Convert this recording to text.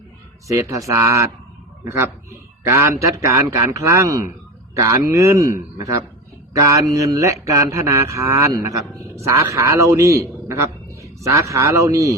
เศรษฐศาสตร์นะครับ การจัดการการคลัง การเงินนะครับ การเงินและการธนาคารนะครับ สาขาเหล่านี้นะครับ สาขาเหล่านี้